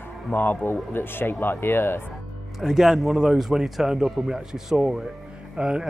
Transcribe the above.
marble that's shaped like the earth. Again, one of those when he turned up and we actually saw it, and